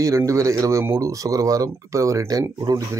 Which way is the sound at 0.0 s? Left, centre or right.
Right.